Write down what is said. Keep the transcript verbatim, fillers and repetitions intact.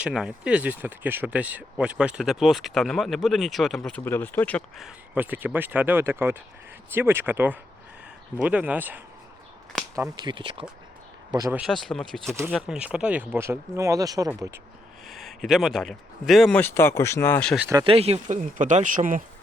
Починає. Є, звісно, таке, що десь, ось, бачите, де плоскі, там нема, не буде нічого, там просто буде листочок. Ось таке, бачите, а де ось така от цівочка, то буде в нас там квіточка. Боже, весь час слимаків ці, друзі, як мені шкода їх, боже, ну але що робити? Йдемо далі. Дивимось також наших стратегів в подальшому.